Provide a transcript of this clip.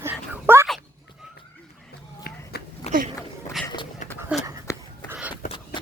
ว้าย